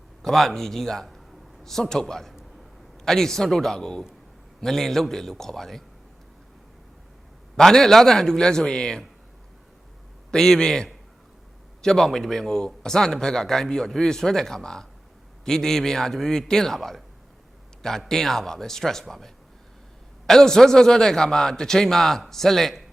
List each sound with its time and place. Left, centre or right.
0.2 s a man's voice: centre
7.5 s a man's voice: centre
10.3 s a man's voice: centre